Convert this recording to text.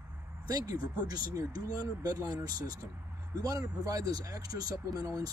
Thank you for purchasing your DualLiner Bedliner system. We wanted to provide this extra supplemental